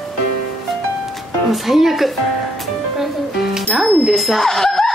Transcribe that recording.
もう最悪。なんでさ。